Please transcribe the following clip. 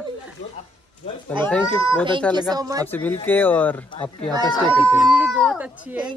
चलो thank you, बहुत अच्छा लगा आपसे मिलके और आपके यहाँ पे स्टे करके। फैमिली बहुत अच्छी है।